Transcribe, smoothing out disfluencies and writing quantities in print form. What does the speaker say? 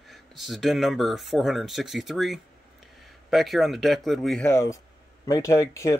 This is DIN number 463. Back here on the Decklid we have Maytag kit